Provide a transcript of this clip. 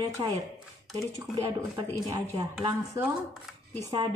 Cair. Jadi cukup diaduk seperti ini aja, langsung bisa.